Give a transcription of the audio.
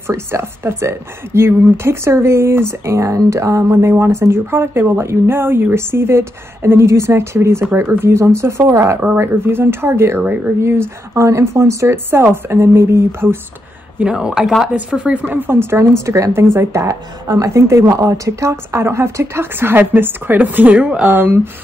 Free stuff. That's it. You take surveys, and when they want to send you a product, they will let you know. You receive it, and then you do some activities like write reviews on Sephora or write reviews on Target or write reviews on Influenster itself, and then maybe you post, you know, I got this for free from Influenster on Instagram, things like that. I think they want a lot of TikToks. I don't have TikToks, so I've missed quite a few.